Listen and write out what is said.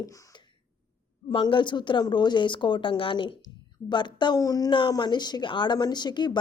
మంగళసూత్రం రోజు వేసుకోవటం కానీ, భర్త ఉన్న మనిషికి, ఆడ మనిషికి.